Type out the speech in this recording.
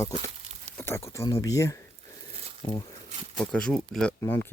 Так от воно б'є. О, покажу для мамки.